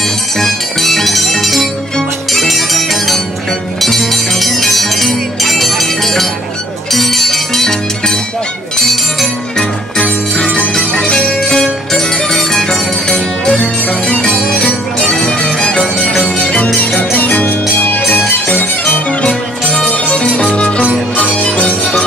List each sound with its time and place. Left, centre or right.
0.4 s music: centre; by 18.2 s left
19.2 s music: left